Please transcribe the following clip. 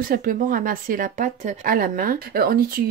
Tout simplement ramasser la pâte à la main en utilisant.